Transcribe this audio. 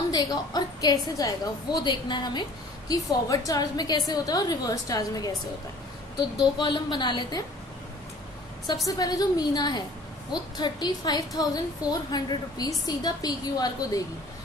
देगा और कैसे जाएगा वो देखना है हमें कि फॉरवर्ड चार्ज में कैसे होता है और रिवर्स चार्ज में कैसे होता है। तो दो कॉलम बना लेते हैं। सबसे पहले जो मीना है वो 35,400 रुपीज सीधा PQR को देगी।